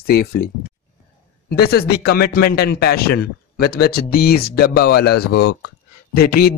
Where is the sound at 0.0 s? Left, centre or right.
Left.